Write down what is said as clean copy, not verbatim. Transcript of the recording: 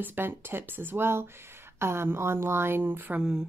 Bent tips as well, online from